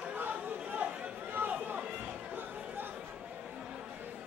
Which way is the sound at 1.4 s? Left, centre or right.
Right.